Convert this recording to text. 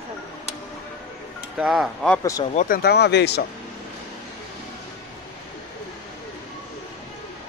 Tá, ó pessoal, vou tentar uma vez só.